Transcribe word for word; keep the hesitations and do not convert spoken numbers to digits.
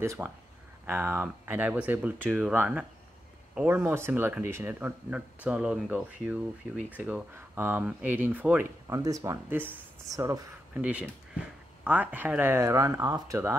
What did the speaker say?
This one, um, and I was able to run almost similar condition, not, not so long ago, few few weeks ago, um, eighteen forty on this one, this sort of condition. I had a run after that.